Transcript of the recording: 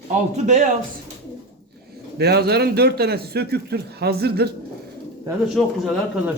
6 beyaz. Beyazların 4 tanesi söküktür, hazırdır. Beyazlar çok güzel arkadaşlar.